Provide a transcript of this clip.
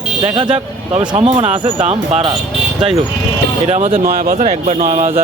দেখা যাক, তবে সম্ভাবনা আছে দাম বাড়ার। যাই হোক, এটা আমাদের নয়া বাজার, একবার নয়া বাজার।